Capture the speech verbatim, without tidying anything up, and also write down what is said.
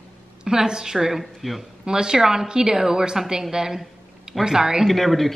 That's true. Yep. Unless you're on keto or something, then we're sorry. can, You can never do